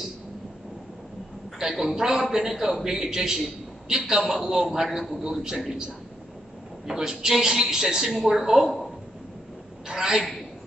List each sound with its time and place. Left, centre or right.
1.6 s a man's voice: centre
6.9 s a man's voice: centre
9.8 s a sound: centre